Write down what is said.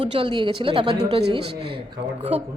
জল দিয়ে গেছিলো, তারপর দুটো জিনিস খুব।